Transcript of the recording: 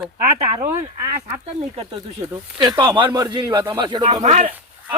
આ તારો હે ને, આ સાફ જ નહીં કરતો તું શેઠો. એ તો અમારી મરજીની વાત, અમાર શેઠો ગમે તે. અમાર.